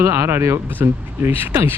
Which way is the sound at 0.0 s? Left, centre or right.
Right.